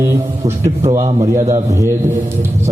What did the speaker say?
પુષ્ટિ પ્રવાહ મર્યાદા ભેદ.